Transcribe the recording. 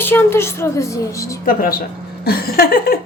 Chciałam też trochę zjeść. To proszę.